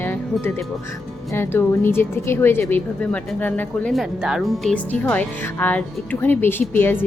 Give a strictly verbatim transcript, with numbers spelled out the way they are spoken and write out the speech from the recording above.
হতে দেবো। তো নিজের থেকে হয়ে যাবে। এইভাবে মাটন রান্না করলে না দারুণ টেস্টি হয়। আর একটুখানি বেশি পেঁয়াজ।